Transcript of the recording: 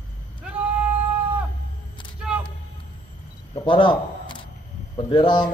Kepada bendera.